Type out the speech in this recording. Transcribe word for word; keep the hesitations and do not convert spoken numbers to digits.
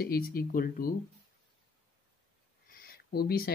Is equal to O B side.